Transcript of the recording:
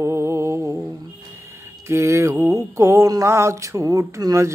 केहू को ना छूट न।